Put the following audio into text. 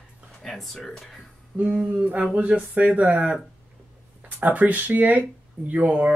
Answered. I will just say that appreciate your